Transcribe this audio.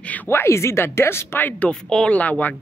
Why is it that despite of all our